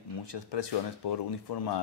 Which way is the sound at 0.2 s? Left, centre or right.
Left.